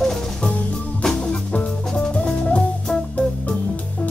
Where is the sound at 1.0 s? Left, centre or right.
Centre.